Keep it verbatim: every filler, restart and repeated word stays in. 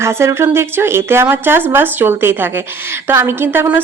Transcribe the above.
ঘাসের উঠোন দেখছো, এতে আমার চাষবাস চলতেই থাকে। তো আমি কিন্তু এখনো।